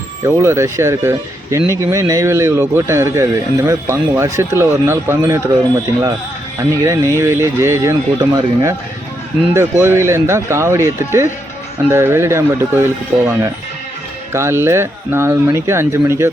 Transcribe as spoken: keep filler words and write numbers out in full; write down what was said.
எவ்வளோ ரஷ்ஷாக இருக்குது. என்றைக்குமே நெய்வேலியில் இவ்வளோ கூட்டம் இருக்காது. இந்த மாதிரி பங்கு வருஷத்தில் ஒரு நாள் பங்குனி உத்திரம் வரும் பார்த்தீங்களா, அன்றைக்கி தான் நெய்வேலியே ஜே ஜேன்னு கூட்டமாக இருக்குங்க. இந்த கோவிலேருந்து தான் காவடி எடுத்துகிட்டு அந்த வேலுடையாம்பட்டு கோவிலுக்கு போவாங்க. காலைல நாலு மணிக்கு அஞ்சு மணிக்கோ.